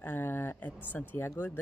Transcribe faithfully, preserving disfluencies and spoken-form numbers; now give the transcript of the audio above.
Uh, at Santiago.